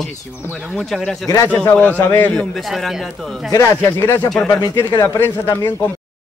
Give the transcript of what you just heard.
Muchísimo. Bueno, muchas gracias. Gracias a vos, Abel. Un beso grande a todos. Gracias y gracias por permitir que la prensa también.